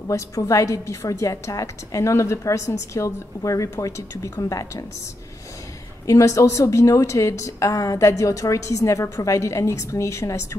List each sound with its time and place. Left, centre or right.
0.1 s a woman's voice: left
6.0 s a woman's voice: left